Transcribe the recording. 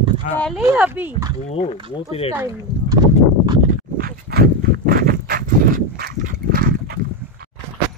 पहले ही अभी वो पीरियड।